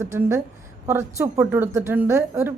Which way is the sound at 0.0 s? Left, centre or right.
Centre.